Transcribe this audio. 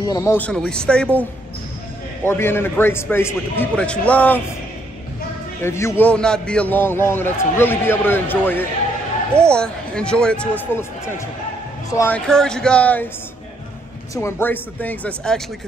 And emotionally stable or being in a great space with the people that you love if you will not be along long enough to really be able to enjoy it or enjoy it to its fullest potential. So I encourage you guys to embrace the things that's actually